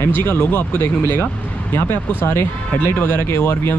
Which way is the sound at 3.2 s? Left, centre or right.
Left.